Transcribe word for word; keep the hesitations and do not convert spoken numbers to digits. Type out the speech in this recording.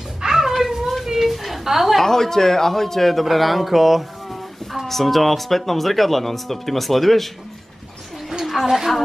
Ahoj, Moni. Ale... Ahojte, ahojte, dobré ránko. Som ťa mal v spätnom zrkadle non-stop, ty ma sleduješ? Ale, ale.